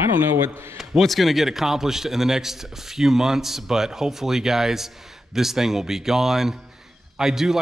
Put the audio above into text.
I don't know what's going to get accomplished in the next few months, but hopefully, guys, this thing will be gone. I do like